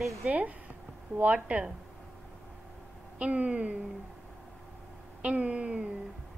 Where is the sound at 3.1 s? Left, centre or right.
Right.